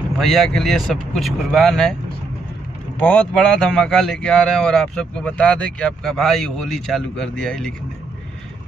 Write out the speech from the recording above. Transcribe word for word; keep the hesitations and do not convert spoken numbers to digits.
भैया के लिए सब कुछ कुर्बान है। तो बहुत बड़ा धमाका लेके आ रहे हैं और आप सबको बता दें कि आपका भाई होली चालू कर दिया है लिखने।